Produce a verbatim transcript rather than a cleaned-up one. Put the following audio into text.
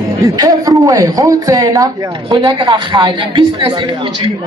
Everywhere go tsena go nyakega kganya, business e butše.